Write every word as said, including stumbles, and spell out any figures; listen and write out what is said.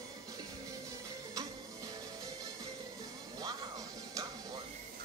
Wow, that was.